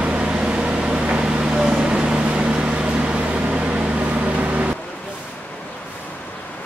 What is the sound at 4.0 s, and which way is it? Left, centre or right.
Microwave oven, right.